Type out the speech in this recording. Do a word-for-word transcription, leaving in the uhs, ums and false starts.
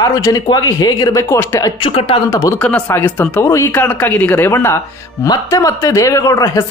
ಸಾರ್ವಜನಿಕವಾಗಿ ಹೇಗಿರಬೇಕು ಅಷ್ಟೇ ಅಚ್ಚುಕಟ್ಟಾದಂಥ ಬದುಕನ್ನ ಸಾಗಿಸಿದಂಥವರು. ಈ ಕಾರಣಕ್ಕಾಗಿ ಇದೀಗ ರೇವಣ್ಣ ಮತ್ತೆ ಮತ್ತೆ ದೇವೇಗೌಡರ ಹೆಸರು.